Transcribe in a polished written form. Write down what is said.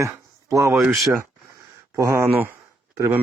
Плаваюча погано. Треба.